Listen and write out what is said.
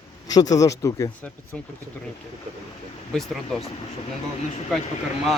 Що це за штуки? Це підсумки під турнікет. Бистро доступу, щоб не шукати по карманам.